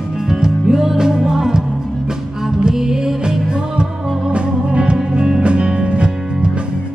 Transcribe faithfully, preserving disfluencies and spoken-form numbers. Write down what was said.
You're the one I'm living for.